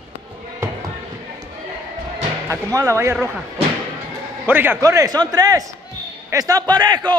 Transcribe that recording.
Acomoda la valla roja. Corre, hija, corre, son tres. Está parejo.